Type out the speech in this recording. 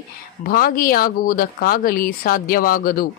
ಭಾಗಿಯಾಗುವುದಕ್ಕಾಗಲಿ ಸಾಧ್ಯವಾಗದು.